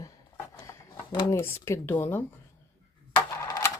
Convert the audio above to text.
Вони з піддоном.